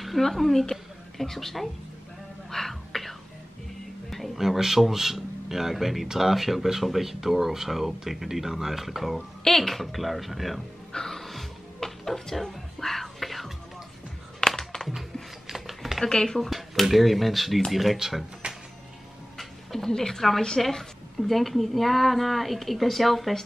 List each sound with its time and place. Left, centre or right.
0.0 s speech: centre
2.5 s whispering: centre
4.4 s speech: centre
10.9 s music: centre
15.4 s a sound: centre
16.1 s speech: centre
16.4 s speech: centre
18.4 s music: right
19.3 s a sound: centre
20.6 s speech: centre